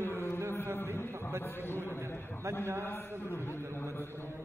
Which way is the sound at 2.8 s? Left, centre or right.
Left.